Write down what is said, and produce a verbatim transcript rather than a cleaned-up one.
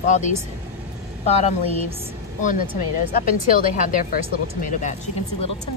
All these bottom leaves on the tomatoes up until they have their first little tomato batch. You can see little tomatoes.